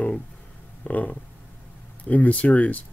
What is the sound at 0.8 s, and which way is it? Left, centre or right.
Speech, left.